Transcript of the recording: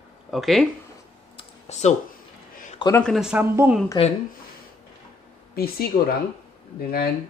Okay. So, korang kena sambungkan PC korang dengan